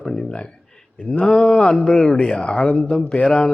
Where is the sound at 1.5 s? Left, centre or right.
Centre.